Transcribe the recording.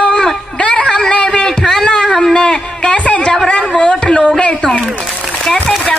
घर हमने भी ठाना हमने, कैसे जबरन वोट लोगे तुम, कैसे।